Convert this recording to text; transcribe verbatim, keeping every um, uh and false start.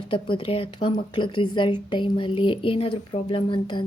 ತಪ್ಪಿದ್ರೆ ಅಥವಾ ಮಕ್ಳಿಗೆ ರಿಸಲ್ಟ್ ಟೈಮಲ್ಲಿ ಏನಾದರೂ ಪ್ರಾಬ್ಲಮ್ ಅಂತ.